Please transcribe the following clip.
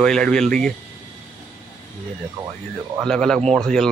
वाली लाइट भी जल रही है। ये देखो भाई, ये देखो अलग अलग मोड से जल।